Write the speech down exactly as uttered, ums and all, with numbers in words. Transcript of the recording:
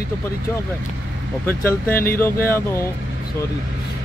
तो परी चौक है। और फिर चलते हैं नीरो के यहाँ, तो सॉरी।